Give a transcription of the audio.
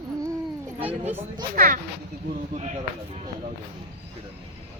दिसते का? गुरु गुरु करायला लागले, जाऊ दे.